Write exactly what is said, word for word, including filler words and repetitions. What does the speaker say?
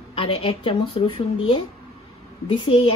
আর এক চামচ রসুন দিয়ে দিছি। এই।